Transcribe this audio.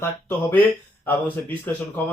থাকতে হবে এবং হচ্ছে বিশ্লেষণ ক্ষমতা।